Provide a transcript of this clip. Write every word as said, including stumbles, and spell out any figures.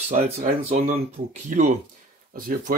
Salz rein, sondern pro Kilo. Also ich habe vorhin